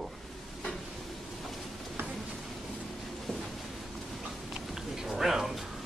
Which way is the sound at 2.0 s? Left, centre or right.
Right.